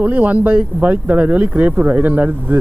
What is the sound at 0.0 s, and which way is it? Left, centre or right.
Speech, right.